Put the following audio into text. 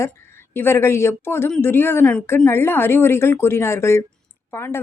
இவர்கள் எப்போதும் துரியோதனனுக்கு நல்ல அறிவுரைகள் கூறினார்கள்.